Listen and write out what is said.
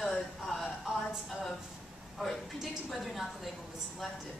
The odds of, or it predicted whether or not the label was selective.